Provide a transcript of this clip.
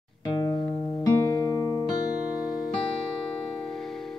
(no speech)